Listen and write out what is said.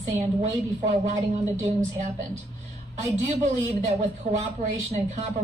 Sand way before Riding on the Dunes happened. I do believe that with cooperation and compromise.